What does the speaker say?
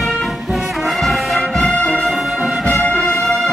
(no speech)